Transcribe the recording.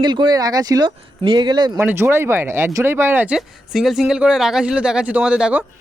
করে রাখা ছিল, নিয়ে গেলে মানে জোড়াই পায়রা, এক জোড়াই পায়রা আছে, সিঙ্গেল সিঙ্গেল করে রাখা ছিল, দেখাচ্ছি তোমাদের, দেখো।